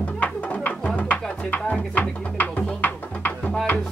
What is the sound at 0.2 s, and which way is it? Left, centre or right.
Music, left.